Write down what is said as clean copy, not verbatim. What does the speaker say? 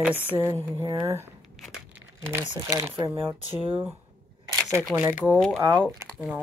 Medicine in here. And this I got in Fairmail too. It's like when I go out, you know,